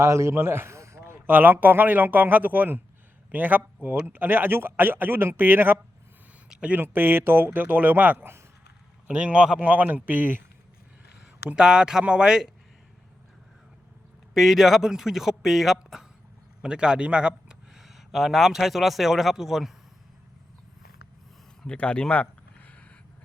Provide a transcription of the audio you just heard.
ลืมแล้วเนี่ย ลองกองครับนี่ลองกองครับทุกคนเป็นไงครับโอ้โหอันนี้อายุ1 ปีนะครับ อายุ1 ปีโตโตเร็วมาก อันนี้งอครับงอก็1 ปี คุณตาทำเอาไว้ ปีเดียวครับเพิ่งจะครบปีครับ บรรยากาศดีมากครับ น้ำใช้โซลาร์เซลล์นะครับ ทุกคน บรรยากาศดีมาก